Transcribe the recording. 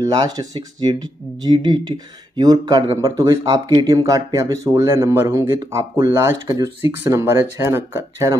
Last 6 digit your card number. तो guys आपके ATM card पे यहाँ पे 16 नंबर होंगे, तो आपको लास्ट का जो 6 नंबर है, 6